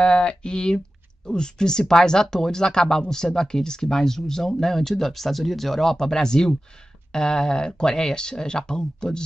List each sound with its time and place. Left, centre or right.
0.0 s speech: left